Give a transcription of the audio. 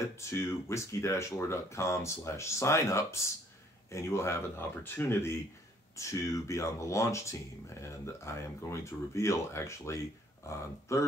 Head to whiskey-lore.com/signups and you will have an opportunity to be on the launch team. And I am going to reveal actually on